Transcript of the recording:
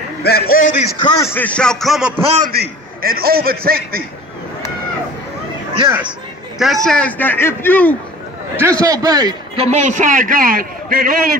That all these curses shall come upon thee and overtake thee. Yes. That says that if you disobey the Most High God, then all of